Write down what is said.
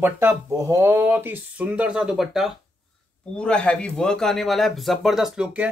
दुपट्टा बहुत ही सुंदर सा दुपट्टा, पूरा हैवी वर्क आने वाला है, जबरदस्त लुक है।